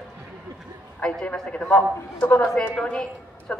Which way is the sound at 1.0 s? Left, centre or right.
Centre.